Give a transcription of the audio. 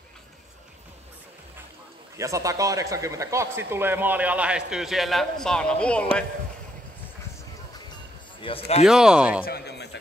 Ja 182 tulee maalia, lähestyy siellä Saana Vuolle. Ja Joo.